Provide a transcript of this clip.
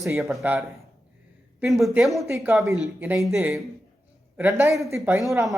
செய்யப்பட்டார். பின்பு தேமுதிகவில் இணைந்து 2011ஆம்.